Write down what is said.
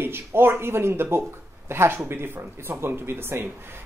Or even in the book, the hash will be different. It's not going to be the same.